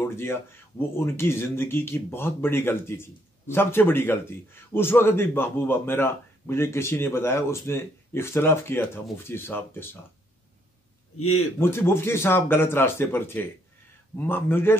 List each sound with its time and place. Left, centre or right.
0.0 s a man's voice: centre
11.1 s speech: left
11.6 s a man's voice: centre